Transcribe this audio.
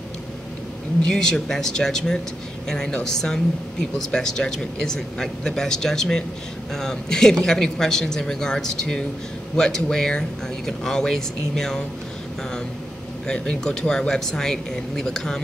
Use your best judgment, and I know some people's best judgment isn't like the best judgment. If you have any questions in regards to what to wear, you can always email and go to our website and leave a comment.